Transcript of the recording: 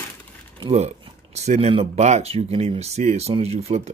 Look, sitting in the box, you can even see it as soon as you flip the.